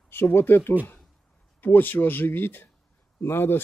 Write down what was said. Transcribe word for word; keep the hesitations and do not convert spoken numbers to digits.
Чтобы вот эту почву оживить, надо.